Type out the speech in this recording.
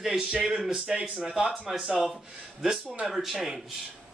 Shame and mistakes, and I thought to myself, this will never change.